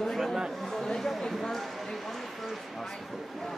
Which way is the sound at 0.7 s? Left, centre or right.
Centre.